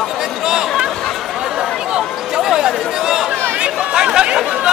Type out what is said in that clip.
이거.